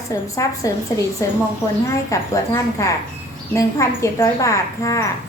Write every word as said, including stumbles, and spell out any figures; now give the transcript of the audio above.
เสริมทรัพย์เสริมสิริเสริมมงคลให้กับตัวท่านค่ะ หนึ่งพันเจ็ดร้อย บาทค่ะ